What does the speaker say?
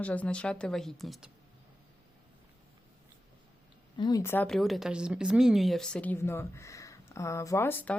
Означати вагітність. Ну і це апріорі теж змінює все рівно вас, та,